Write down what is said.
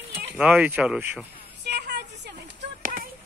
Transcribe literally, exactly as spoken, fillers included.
No i Czarusiu. Przechodzi sobie tutaj.